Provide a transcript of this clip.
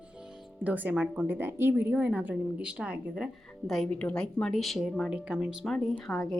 ದೋಸೆ ಮಾಡ್ಕೊಂಡಿದ್ದೆ. ಈ ವಿಡಿಯೋ ಏನಾದರೂ ನಿಮ್ಗೆ ಇಷ್ಟ ಆಗಿದ್ದರೆ ದಯವಿಟ್ಟು ಲೈಕ್ ಮಾಡಿ, ಶೇರ್ ಮಾಡಿ, ಕಮೆಂಟ್ಸ್ ಮಾಡಿ. ಹಾಗೆ.